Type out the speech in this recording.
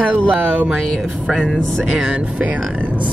Hello, my friends and fans.